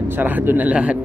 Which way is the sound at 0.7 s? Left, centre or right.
Centre.